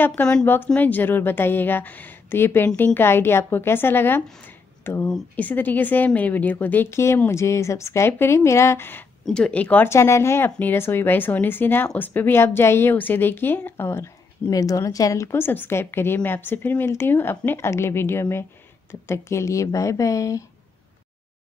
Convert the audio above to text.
आप comment box में ज़रूर बताइएगा। तो ये पेंटिंग का आइडिया आपको कैसा लगा? तो इसी तरीके से मेरे वीडियो को देखिए, मुझे सब्सक्राइब करिए। मेरा जो एक और चैनल है अपनी रसोई बाई सोनी सिन्हा, उस पर भी आप जाइए, उसे देखिए और मेरे दोनों चैनल को सब्सक्राइब करिए। मैं आपसे फिर मिलती हूँ अपने अगले वीडियो में, तब तक के लिए बाय बाय।